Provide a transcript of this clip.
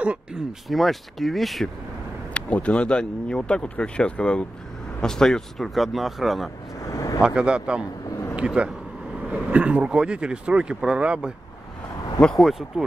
Снимаешь такие вещи, вот иногда не вот так вот, как сейчас, когда тут остается только одна охрана, а когда там какие-то руководители стройки, прорабы находятся тоже.